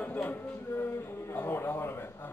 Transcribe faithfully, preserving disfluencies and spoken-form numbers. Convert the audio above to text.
Ahora, ahora ben.